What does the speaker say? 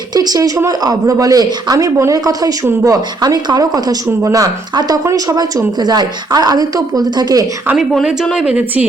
ঠিক সেই সময় অভ্র বলে, আমি বোনের কথাই শুনবো, আমি কারো কথা শুনবো না। আর তখনই সবাই চমকে যায়। আর আদিত্য বলতে থাকে, আমি বোনের জন্যই বেঁচেছি।